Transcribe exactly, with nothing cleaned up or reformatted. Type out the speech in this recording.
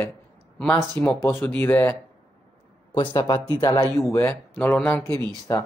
Massimo posso dire questa partita alla Juve non l'ho neanche vista.